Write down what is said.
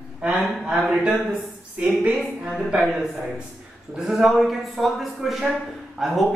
And I have written the same base and the parallel sides. So this is how you can solve this question. I hope